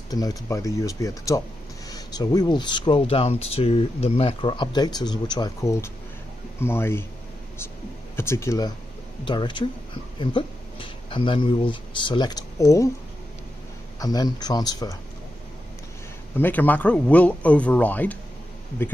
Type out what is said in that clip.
Denoted by the USB at the top. So we will scroll down to the macro updates, which I've called my particular directory input, and then we will select all and then transfer. The Maker macro will override because